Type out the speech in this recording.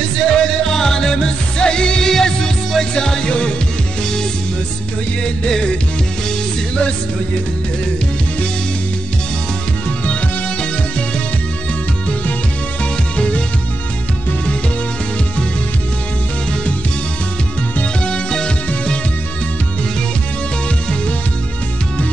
ንዘለኣለም እሰይ ኢየሱስ ጎይታዮ፣ ዝመስሎ የለ፣ ዝመስሎ የለ።